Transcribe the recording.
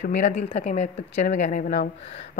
मेरा दिल था कि मैं पिक्चर वगैरह बनाऊँ।